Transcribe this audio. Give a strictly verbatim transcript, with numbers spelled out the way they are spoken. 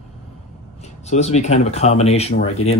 So this would be kind of a combination where I get in.